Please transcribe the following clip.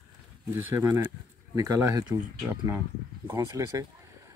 जिसे मैंने निकाला है चूज अपना घोंसले से।